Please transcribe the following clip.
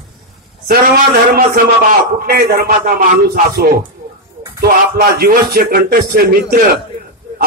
सर्व धर्म समभाव, कुठल्याही धर्माचा माणूस असो, तो आपला जीवस्य कंठस्य मित्र.